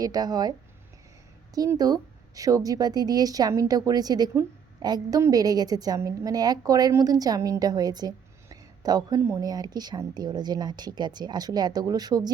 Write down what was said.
এটা হয়। কিন্তু সবজিপাতি দিয়ে চাউমিনটা করেছি, দেখুন একদম বেড়ে গেছে চাউমিন, মানে এক কড়াইয়ের মতন চাউমিনটা হয়েছে। তখন মনে আর কি শান্তি হলো যে না ঠিক আছে, আসলে এতগুলো সবজি।